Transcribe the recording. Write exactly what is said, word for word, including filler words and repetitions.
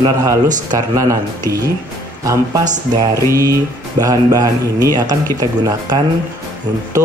Benar halus karena nanti ampas dari bahan-bahan ini akan kita gunakan untuk